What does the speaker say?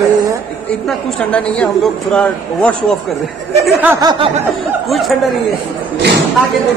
इतना कुछ ठंडा नहीं है, हम लोग थोड़ा वॉश ऑफ कर रहे हैं। कुछ ठंडा नहीं है। आगे।